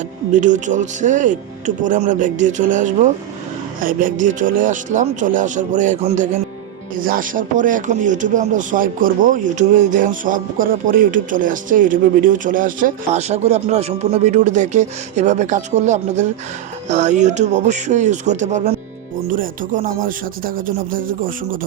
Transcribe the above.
Video চলছে, একটু পরে আমরা ব্যাক দিয়ে চলে আসবো। এই ব্যাক দিয়ে চলে আসলাম। চলে আসার পরে এখন দেখেন, এই যে আসার পরে এখন ইউটিউবে আমরা সোয়াইপ করব। ইউটিউবে দেখেন, সোয়াইপ করার পরে ইউটিউব চলে আসছে, ইউটিউবে ভিডিও চলে আসছে। আশা করি আপনারা সম্পূর্ণ ভিডিওটি দেখে এভাবে কাজ করলে আপনাদের ইউটিউব অবশ্যই ইউজ করতে পারবেন। বন্ধুরা, এতক্ষণ আমার সাথে থাকার জন্য আপনাদেরকে অসংখ্য।